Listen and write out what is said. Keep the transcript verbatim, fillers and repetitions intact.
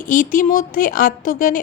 ইতিমধ্যে আত্মজ্ঞানে।